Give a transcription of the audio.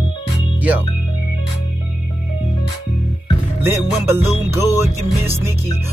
Yo. Let one balloon go if you miss Nikki.